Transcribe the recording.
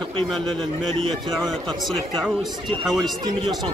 القيمة المالية تاعو تاع التصليح تاعو حوالي 60 مليون.